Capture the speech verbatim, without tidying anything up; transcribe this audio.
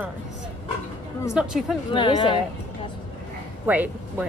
Nice. It's not too pumpkin, is No, no. it? Wait, wait.